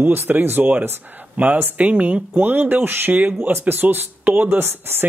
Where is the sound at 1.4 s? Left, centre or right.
Right.